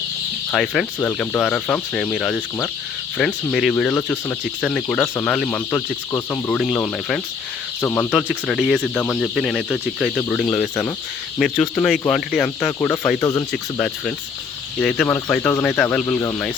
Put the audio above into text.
Hi friends, welcome to RR farms. నేను మీ Rajesh Kumar. Friends, మీరు ఈ వీడియోలో చూస్తున్న చిక్స్ అన్ని కూడా సొనాలి మంతోల్ చిక్స్ కోసం బ్రూడింగ్లో ఉన్నాయి ఫ్రెండ్స్. సో మంతోల్ చిక్స్ రెడీ చేసి ఇద్దామని చెప్పి నేనైతే చిక్ అయితే బ్రూడింగ్లో వేస్తాను. మీరు చూస్తున్న ఈ క్వాంటిటీ అంతా కూడా 5000 chicks batch friends. ఇదైతే మనకు 5000 అయితే అవైలబుల్గా ఉన్నాయి.